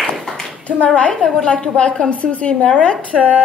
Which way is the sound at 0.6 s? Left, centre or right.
Left.